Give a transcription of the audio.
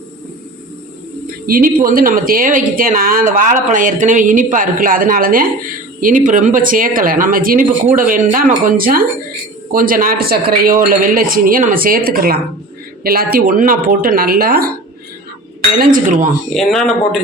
இனிப்பு வந்து நம்ம தேவைக்குத்தே. நான் அந்த வாழைப்பழம் ஏற்கனவே இனிப்பாக இருக்குல்ல, அதனால தான் இனிப்பு ரொம்ப சேர்க்கலை. நம்ம இனிப்பு கூட வேணும்னா நம்ம கொஞ்சம் கொஞ்சம் நாட்டு சர்க்கரையோ இல்லை வெள்ளை சீனியோ நம்ம சேர்த்துக்கலாம். எல்லாத்தையும் ஒன்றா போட்டு நல்லா பிணைஞ்சிக்கிடுவோம். என்னென்ன போட்டு?